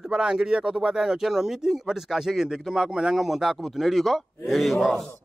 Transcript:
Barangerie ekero tobwate annual general meeting, badiscuss egento eki tomanye komanya ng'a omonto akobutwa ne rigoso.